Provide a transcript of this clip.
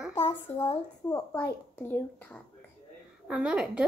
That's yours look like blue tack. I know it does.